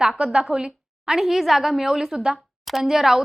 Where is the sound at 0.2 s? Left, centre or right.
Centre.